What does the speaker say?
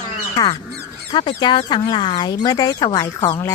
ค่ะ ข้าพเจ้าทั้งหลายเมื่อได้ถวายของแล